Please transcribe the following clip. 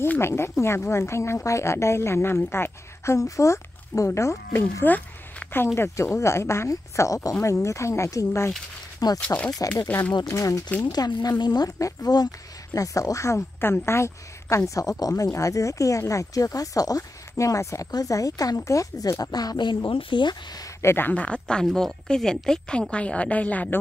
Mảnh đất nhà vườn Thanh đang quay ở đây là nằm tại Hưng Phước, Bù Đốp, Bình Phước. Thanh được chủ gửi bán sổ của mình như Thanh đã trình bày. Một sổ sẽ được là 1.951 m² là sổ hồng cầm tay. Còn sổ của mình ở dưới kia là chưa có sổ, nhưng mà sẽ có giấy cam kết giữa ba bên bốn phía để đảm bảo toàn bộ cái diện tích Thanh quay ở đây là đúng.